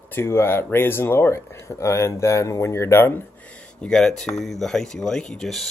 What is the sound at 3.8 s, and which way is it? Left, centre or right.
Speech, centre.